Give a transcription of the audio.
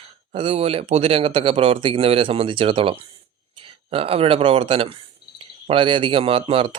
അതുപോലെ പൊതുരംഗത്തൊക്കെ പ്രവർത്തിക്കുന്നവരെ സംബന്ധിച്ചിടത്തോളം അവരുടെ പ്രവർത്തനം വളരെയധികം ആത്മാർത്ഥ.